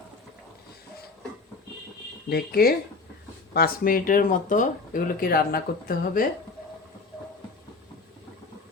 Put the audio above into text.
ঢেকে 5 মিনিটের মতো এগুলোকে রান্না করতে হবে।